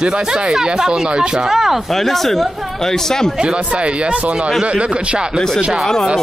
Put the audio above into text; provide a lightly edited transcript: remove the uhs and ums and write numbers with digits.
Did I say yes or no, chat? Hey, listen. Hey, Sam. Did I say yes or no? Look at chat. Look at chat. I know.